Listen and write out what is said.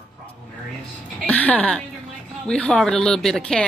We harvested a little bit of